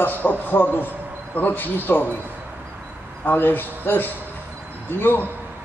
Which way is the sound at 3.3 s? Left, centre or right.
Left.